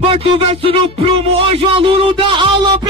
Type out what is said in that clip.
Porto verso no prumo, hoje o aluno dá aula pra